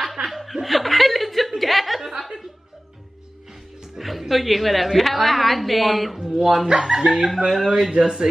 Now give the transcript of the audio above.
I legit guessed. Okay, whatever. I have a handmaid. One game, by the way, just so